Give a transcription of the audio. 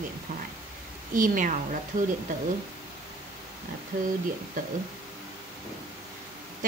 Điện thoại. Email là thư điện tử, là thư điện tử.